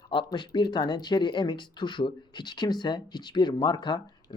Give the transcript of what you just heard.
61 tane Cherry MX tuşu hiç kimse, hiçbir marka.